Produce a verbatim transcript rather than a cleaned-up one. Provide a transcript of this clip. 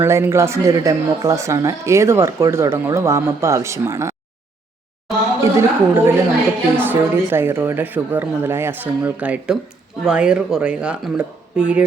Online ക്ലാസ്സിൻ്റെ ഒരു demo ക്ലാസ്സാണ്. ഏത് വർക്കൗട്ട് തുടങ്ങുമ്പോഴും വാമപ്പ് ആവശ്യമാണ്. ഇതിൽ കൂടുതൽ നമുക്ക് P C O D, thyroid, sugar മുതലായ അസുഖങ്ങൾക്കായിട്ടും വയറ് കുറയുക, നമ്മുടെ പീരിയഡ്.